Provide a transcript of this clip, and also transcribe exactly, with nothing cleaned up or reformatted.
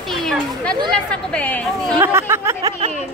Nadulas ako, be.